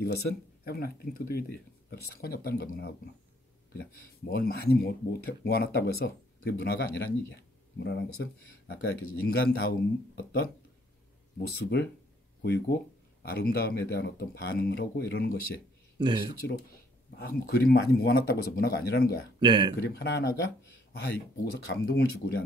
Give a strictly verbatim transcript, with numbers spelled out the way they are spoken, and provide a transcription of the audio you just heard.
이것은 have nothing to do with it. 상관이 없다는 거야, 문화하고는. 그냥 뭘 많이 모, 모, 모아놨다고 해서 그게 문화가 아니란 얘기야. 문화라는 것은 아까 얘기했지, 인간다운 어떤 모습을 보이고 아름다움에 대한 어떤 반응을 하고 이러는 것이 네. 실제로 막 그림 많이 모아놨다고 해서 문화가 아니라는 거야. 네. 그림 하나하나가 아, 이거 보고서 감동을 주고 우리한테.